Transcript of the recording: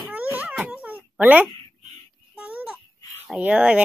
ஒன்று. ஐயோ.